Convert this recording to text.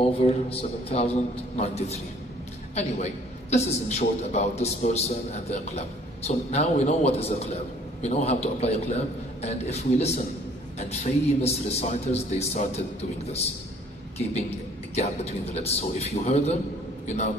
Over 7,093. Anyway, this is in short about this person and the Iqlab. So now we know what is Iqlab. We know how to apply Iqlab, and if we listen, and famous reciters, they started doing this, keeping a gap between the lips. So if you heard them, you now